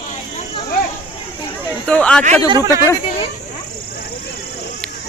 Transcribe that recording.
तो आज का जो ग्रुप है पूरा।